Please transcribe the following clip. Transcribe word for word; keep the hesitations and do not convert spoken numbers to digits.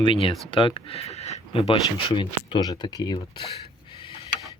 Вінець, так? Ми бачимо, що він тут теж такий от.